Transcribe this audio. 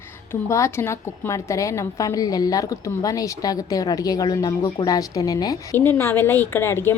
ತುಂಬ ಚೆನ್ನಾಗಿ ಕುಕ್ ಮಾಡ್ತಾರೆ. ನಮ್ಮ ಫ್ಯಾಮಿಲಿ ಎಲ್ಲರಿಗೂ ತುಂಬಾ ಇಷ್ಟ ಆಗುತ್ತೆ ಇವ್ರ ಅಡುಗೆಗಳು, ನಮಗೂ ಕೂಡ ಅಷ್ಟೇನೆ. ಇನ್ನು ನಾವೆಲ್ಲ ಈ ಕಡೆ ಅಡುಗೆ.